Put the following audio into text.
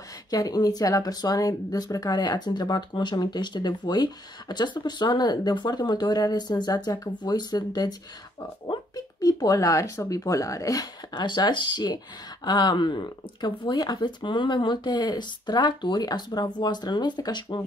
Chiar inițial la persoane despre care ați întrebat cum își amintește de voi, această persoană de foarte multe ori are senzația că voi sunteți un pic bipolari sau bipolare, așa, și că voi aveți mult mai multe straturi asupra voastră. Nu este ca și cum